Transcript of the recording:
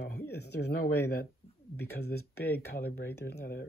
There's no way that because of this big color break, there's another